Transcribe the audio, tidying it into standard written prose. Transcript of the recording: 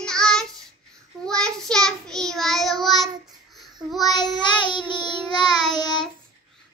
عشر والشفع والوتر والليل إذا يسر.